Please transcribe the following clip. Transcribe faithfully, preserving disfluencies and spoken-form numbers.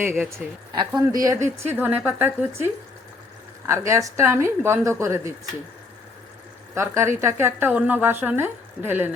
হয়ে গেছে। এখন দিয়ে দিচ্ছি ধনেপাতা কুচি, আর গ্যাসটা আমি বন্ধ করে দিচ্ছি। তরকারিটাকে একটা অন্য বাসনে ঢেলে নেব।